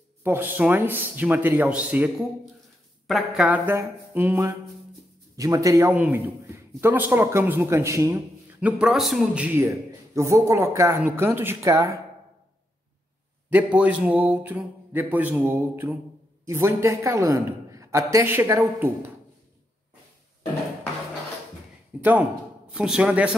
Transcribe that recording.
Porções de material seco para cada uma de material úmido. Então nós colocamos no cantinho. No próximo dia eu vou colocar no canto de cá, depois no outro, depois no outro, e vou intercalando até chegar ao topo. Então, funciona dessa